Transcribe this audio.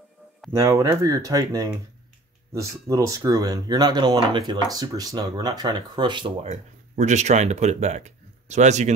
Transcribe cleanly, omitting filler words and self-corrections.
Now, whenever you're tightening this little screw in, you're not going to want to make it like super snug. We're not trying to crush the wire. We're just trying to put it back. So as you can